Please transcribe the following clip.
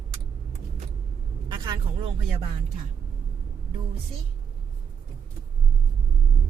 อาคารของโรงพยาบาลค่ะ ดูสิ